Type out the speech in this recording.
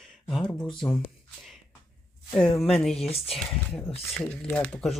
Гарбузом. У мене є, ось я покажу.